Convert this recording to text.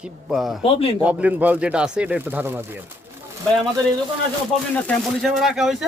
Poplin. Poplin বল যেটা আছে, এটা একটু ধারণা দিয়ে। ভাই, আমাদের এই দোকানে আসলে পপলিনটা স্যাম্পল হিসেবে রাখা হয়েছে।